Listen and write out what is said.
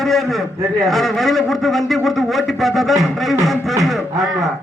தெரியாது. தெரியாது. அதை வழியில கொடுத்து வண்டி கொடுத்து ஓட்டி பார்த்தா தான் டிரைவர் தெரியும். ஆமா.